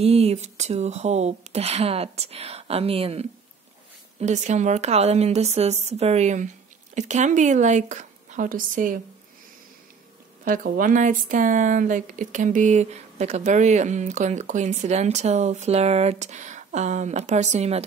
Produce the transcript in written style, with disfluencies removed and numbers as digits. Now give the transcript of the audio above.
Naive to hope that, I mean, this can work out. I mean, this is very, it can be like, how to say, like a one-night stand, like it can be like a very coincidental flirt, a person you met.